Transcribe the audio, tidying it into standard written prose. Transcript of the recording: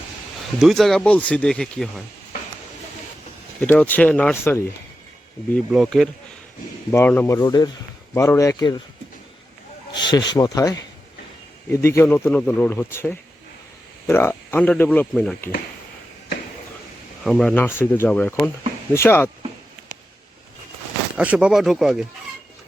দুই জায়গা বলছি, দেখে কি হয়। এটা হচ্ছে নার্সারি, বি ব্লকের 12 নম্বর রোডের 12-1-এর শেষ মাথায়। এদিকেও নতুন নতুন রোড হচ্ছে, এরা আন্ডার ডেভেলপমেন্ট আর কি। আমরা নার্সারিতে যাবো এখন। নিশাত আসো বাবা, ঢোকো আগে।